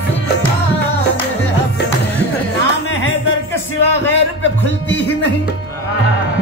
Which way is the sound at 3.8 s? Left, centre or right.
Left.